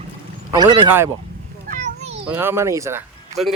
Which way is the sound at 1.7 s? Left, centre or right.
Centre.